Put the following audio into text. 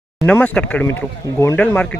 નમસ્કાર ખેડૂત મિત્રો, ગોંડલ માર્કેટ.